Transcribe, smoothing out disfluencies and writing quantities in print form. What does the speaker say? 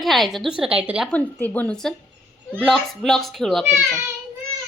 खेळायचं दुसरं काहीतरी आपण ते बनवू. चल, ब्लॉक्स ब्लॉक्स खेळू आपण, चल.